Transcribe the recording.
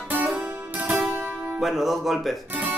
Bueno, dos golpes.